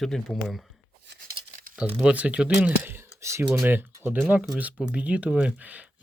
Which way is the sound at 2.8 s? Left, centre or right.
Right.